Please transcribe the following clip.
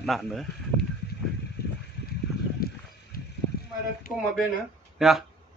Nat me. Maar kom maar binnen. Ja.